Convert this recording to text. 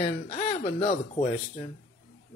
And I have another question.